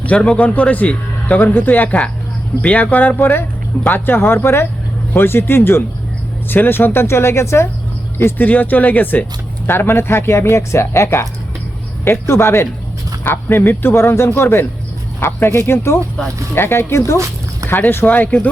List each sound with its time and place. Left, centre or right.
0.1 s a man's voice: centre; by 7.7 s left
8.2 s a man's voice: left